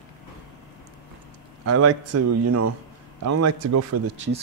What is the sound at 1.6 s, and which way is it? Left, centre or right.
Speech, right.